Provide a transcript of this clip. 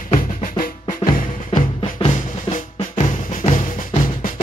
(no speech)